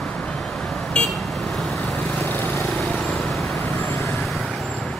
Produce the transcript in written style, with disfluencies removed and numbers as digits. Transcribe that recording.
(no speech)